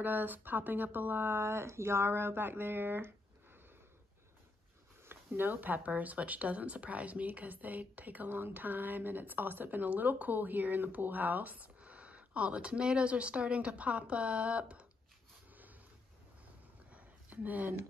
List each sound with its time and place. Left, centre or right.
0.0 s speech: right
5.0 s speech: right
16.9 s a sound: right